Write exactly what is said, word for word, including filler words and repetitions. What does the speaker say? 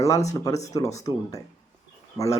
వెళ్ళాల్సిన పరిస్థితులు వస్తూ ఉంటాయి. వాళ్ళ.